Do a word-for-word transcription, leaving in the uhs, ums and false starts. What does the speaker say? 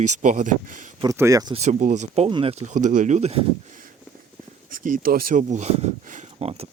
Спогади про те, як тут все було заповнено, як тут ходили люди. Скільки того всього було. От.